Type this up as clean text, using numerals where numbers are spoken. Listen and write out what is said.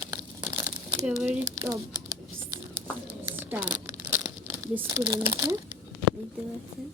Favourite top star biscuit এনেছে, দেখতে পাচ্ছেন।